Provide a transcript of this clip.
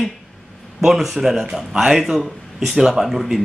Bonus sudah datang. Nah, itu istilah Pak Nurdin.